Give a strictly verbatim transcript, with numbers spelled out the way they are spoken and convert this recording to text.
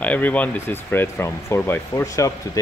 Hi everyone, this is Fred from four by four Shop. Today